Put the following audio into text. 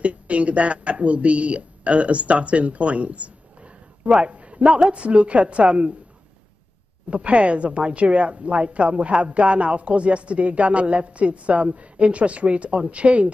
think that will be a starting point. Right. Now let's look at the pairs of Nigeria. Like we have Ghana. Of course, yesterday Ghana left its interest rate unchanged.